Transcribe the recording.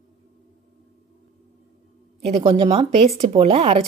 இது கொஞ்சமாக பேஸ்ட்டு போல் அரைச்சி.